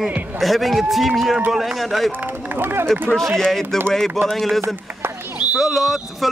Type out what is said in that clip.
Having a team here in Borlänge, and I appreciate the way Borlänge lives. And för